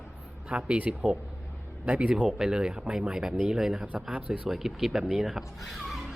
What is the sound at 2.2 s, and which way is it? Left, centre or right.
Speech, centre.